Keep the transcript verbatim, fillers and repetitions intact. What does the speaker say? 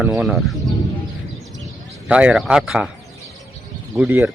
Honour, tyre આખા, Goodyear.